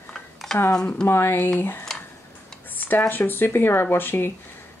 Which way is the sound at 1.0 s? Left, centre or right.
Left.